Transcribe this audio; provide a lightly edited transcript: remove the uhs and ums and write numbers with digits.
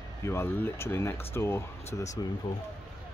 You are literally next door to the swimming pool.